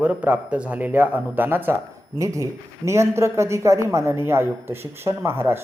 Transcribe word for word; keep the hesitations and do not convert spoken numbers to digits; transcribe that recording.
प्राप्त झालेल्या अनुदानाचा निधी नियंत्रक अधिकारी, माननीय आयुक्त शिक्षण, महाराष्ट्र.